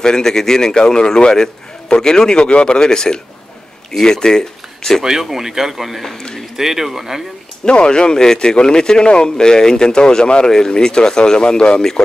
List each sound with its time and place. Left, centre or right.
0.0 s a man's voice: centre
5.0 s speech: centre
7.6 s speech: left